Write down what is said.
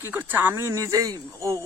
কি করছে, আমি নিজেই।